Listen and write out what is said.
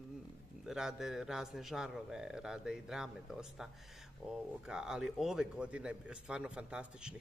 Rade razne žanrove, rade i drame dosta, ali ove godine stvarno fantastičnih.